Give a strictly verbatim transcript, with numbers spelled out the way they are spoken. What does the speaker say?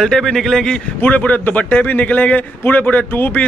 भी निकलेंगी, पूरे पूरे दुपट्टे भी निकलेंगे, पूरे पूरे टू पीस।